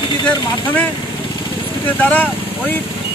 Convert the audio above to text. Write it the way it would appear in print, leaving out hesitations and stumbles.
দুষ্কৃতীদের মাধ্যমে, দুষ্কৃতীদের দ্বারা ওই